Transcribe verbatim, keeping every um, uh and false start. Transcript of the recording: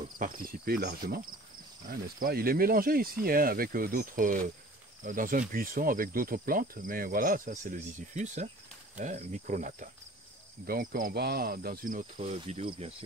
Participer largement, hein, n'est-ce pas? Il est mélangé ici, hein, avec d'autres, euh, dans un buisson avec d'autres plantes, mais voilà, ça c'est le Ziziphus, hein, hein, micronata. Donc on va dans une autre vidéo, bien sûr.